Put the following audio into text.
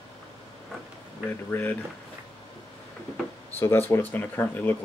Red to red. So that's what it's going to currently look